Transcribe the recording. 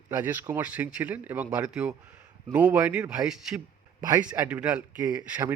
রাজেশ কুমার সিং ছিলেন এবং ভারতীয় নৌবাহিনীর vice admiral কে।